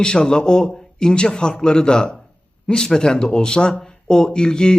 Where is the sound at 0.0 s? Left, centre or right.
Left.